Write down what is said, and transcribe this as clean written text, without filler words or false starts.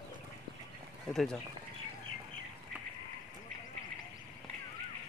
यतै छ।